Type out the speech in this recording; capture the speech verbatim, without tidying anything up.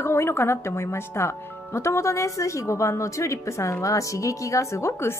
が多いのかなって思いました。もともとね、数秘ごばんのチューリップさんは刺激がすごく